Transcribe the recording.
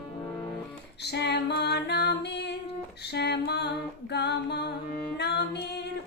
শ্যামা নামের, শ্যামা গামা নামের।